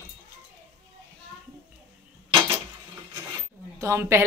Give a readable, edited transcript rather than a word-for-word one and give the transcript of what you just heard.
तो हम पहले।